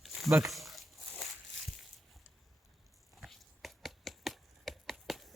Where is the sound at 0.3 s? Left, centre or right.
Right.